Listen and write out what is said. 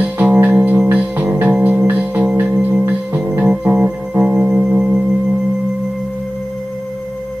(no speech)